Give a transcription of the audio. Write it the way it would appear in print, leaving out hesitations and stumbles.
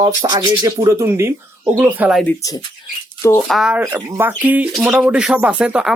আগের যে পুরাতন ডিম ওগুলো ফেলাই দিচ্ছে। তো আর বাকি মোটামুটি সব আছে। তো।